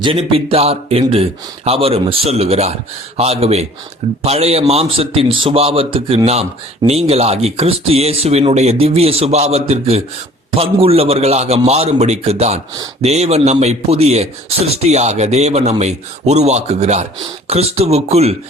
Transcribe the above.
ஜெனிப்பித்தார் என்று அவரும் சொல்லுகிறார். ஆகவே பழைய மாம்சத்தின் சுபாவத்துக்கு நாம் நீங்களாகி கிறிஸ்து இயேசுவினுடைய திவ்ய சுபாவத்திற்கு பங்குள்ளவர்களாக மாறும்படிக்கு தான் தேவன் நம்மை புதிய சிருஷ்டியாக தேவன் நம்மை உருவாக்குகிறார். கிறிஸ்துவுக்குள்